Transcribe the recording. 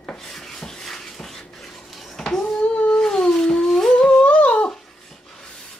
Ooh.